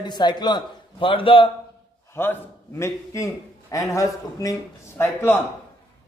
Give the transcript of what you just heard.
Cyclone for the husk making and husk opening cyclone.